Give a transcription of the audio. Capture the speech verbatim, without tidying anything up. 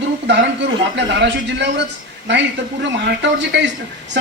रूप धारण करून आपल्या धाराशिव जिल्ह्यावरच नाही तर पूर्ण महाराष्ट्रावर जे काही.